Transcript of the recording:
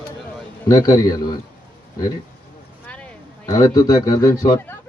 ન કરી આલું. રેડી? હવે તું તાર ગરદન શોર્ટ.